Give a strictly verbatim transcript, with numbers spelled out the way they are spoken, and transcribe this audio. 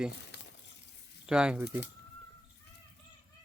જો અહીં સુધી.